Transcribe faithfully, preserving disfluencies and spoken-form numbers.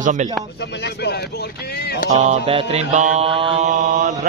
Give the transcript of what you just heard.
मुजम्मिल, बेहतरीन बॉल।